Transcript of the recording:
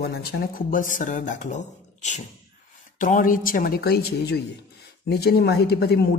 છે અને ખૂબ જ સરળ દાખલો છે. ત્રણ રીત છે, એમાંથી કઈ છે એ જોઈએ. નીચેની માહિતી પરથી.